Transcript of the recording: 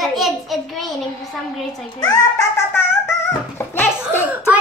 It's green, and some grapes are green. Let's get.